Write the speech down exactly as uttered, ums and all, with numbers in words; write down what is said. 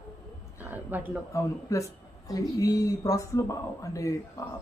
వాటిలో. అవును, ప్లస్ ఈ ప్రాసెస్లో అంటే.